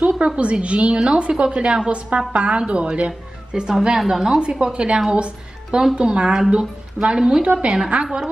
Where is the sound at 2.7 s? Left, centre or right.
Right.